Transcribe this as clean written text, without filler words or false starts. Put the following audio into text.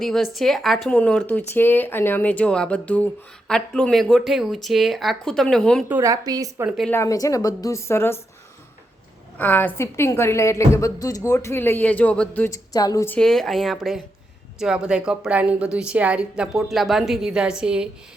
દિવસ છે, આઠમું નોરતું છે અને અમે જો આ બધું આટલું મેં ગોઠવ્યું છે. આખું તમને હોમ ટૂર આપીશ, પણ પહેલાં અમે છે ને બધું જ સરસ આ શિફ્ટિંગ કરી લઈએ, એટલે કે બધું જ ગોઠવી લઈએ. જો બધું જ ચાલુ છે અહીંયા. આપણે જો આ બધા કપડાની બધું છે, આ રીતના પોટલા બાંધી દીધા છે.